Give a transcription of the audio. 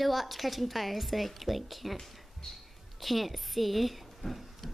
To watch Catching Fire, so I like can't see.